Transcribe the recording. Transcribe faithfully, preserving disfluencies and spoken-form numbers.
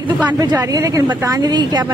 दुकान पे जा रही है लेकिन बता नहीं रही क्या।